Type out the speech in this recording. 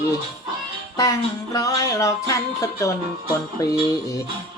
ตั้งร้อยหลอกฉันซะจนปนปี